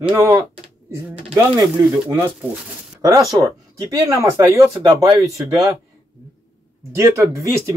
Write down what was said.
Но данное блюдо у нас постное. Хорошо, теперь нам остается добавить сюда где-то 200